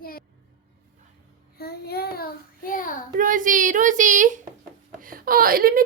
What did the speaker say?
Rosie, Rosie. Aa, elini.